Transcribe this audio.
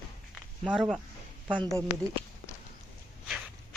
మరువం 19.